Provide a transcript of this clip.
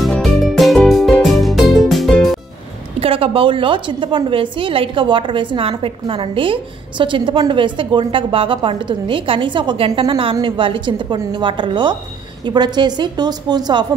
ఇక్కడ ఒక బౌల్లో చింతపండు వేసి లైట్గా వాటర్ వేసి నానబెట్టుకున్నానండి. సో చింతపండు వేస్తే గోరింటాకు బాగా పండుతుంది. కనీసం ఒక గంటన నాననివ్వాలి చింతపండుని వాటర్లో. ఇప్పుడు వచ్చేసి 2 స్పూన్స్ ఆఫ్